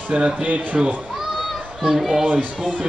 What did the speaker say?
Se natječu u ovoj skupini.